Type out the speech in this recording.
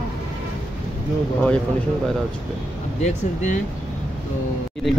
और ये फाउंडेशन बाहर आ चुके हैं, आप देख सकते हैं। तो।